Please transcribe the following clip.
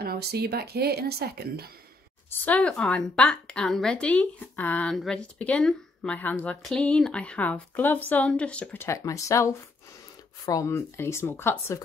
And I will see you back here in a second. So I'm back and ready to begin. My hands are clean. I have gloves on just to protect myself from any small cuts. I've